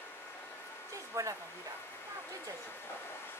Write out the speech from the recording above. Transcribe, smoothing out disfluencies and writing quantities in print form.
Ce-ești bolnav, Elvira? Ce?